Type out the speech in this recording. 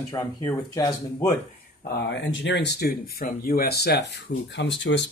I'm here with Jasmine Wood, engineering student from USF, who comes to us.